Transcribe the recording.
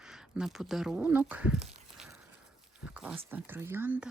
На подарунок. Класна троянда.